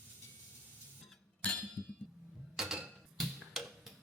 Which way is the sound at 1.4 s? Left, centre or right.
Left.